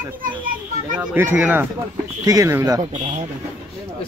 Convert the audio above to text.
ये ठीक है ना? ठीक है ना मिला।